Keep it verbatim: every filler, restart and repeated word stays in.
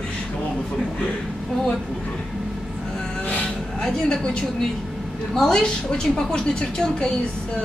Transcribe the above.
Колумбуса пугает. Вот. Один такой чудный малыш, очень похож на чертенка из.